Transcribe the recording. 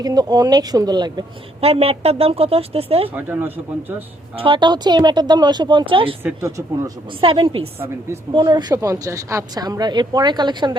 কিন্তু অনেক সুন্দর লাগবে। ভাই, ম্যাটটার দাম কত আসতেছে? ছয়টা 950। ছয়টা হচ্ছে এই ম্যাটের দাম 950। এই সেটটা হচ্ছে 1550। 7 piece. 7 piece. 1550। আচ্ছা, আমরা এরপরে কালেকশন।